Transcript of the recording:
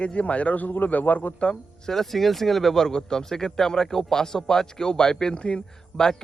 যে মাজরার ওষুধগুলো ব্যবহার করতাম সেটা সিঙ্গেল সিঙ্গেল ব্যবহার করতাম, সেক্ষেত্রে আমরা কেউ 505, কেউ বাইপেনথিন বা